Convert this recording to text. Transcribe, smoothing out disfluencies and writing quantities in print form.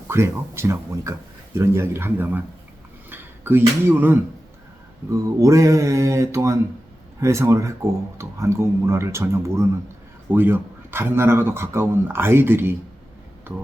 그래요. 지나고 보니까 이런 이야기를 합니다만, 그 이유는 오랫동안 해외 생활을 했고 또 한국 문화를 전혀 모르는, 오히려 다른 나라가 더 가까운 아이들이 또